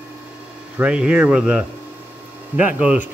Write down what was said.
It's right here where the nut goes